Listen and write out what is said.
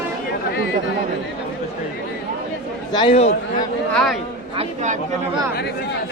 যাই হোক।